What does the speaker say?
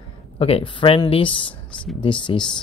Okay, friend list. This is